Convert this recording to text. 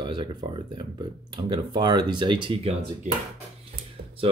I could fire at them, but I'm going to fire at these AT guns again. So.